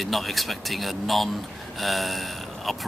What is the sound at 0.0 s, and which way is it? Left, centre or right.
Speech, centre.